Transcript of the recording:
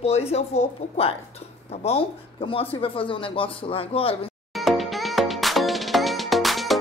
Depois eu vou pro quarto, tá bom? Porque o Moacir vai fazer um negócio lá agora.